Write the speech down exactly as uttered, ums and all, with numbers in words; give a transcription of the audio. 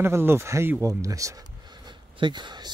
Kind of a love-hate one, this. I think.